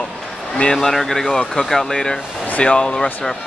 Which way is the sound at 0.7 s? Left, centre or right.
Centre.